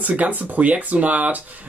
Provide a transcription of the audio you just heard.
Ganze Projekt so eine Art